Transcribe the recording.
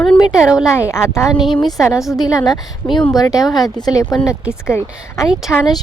म्हणून मी ठरवलं आहे आता नेहमी सणासुदीला ना मी उंबरठ्यावर हळदीचं लेपन नक्कीच करीन. आणि छान अशी.